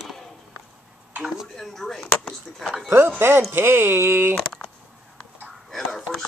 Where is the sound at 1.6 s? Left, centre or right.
Centre.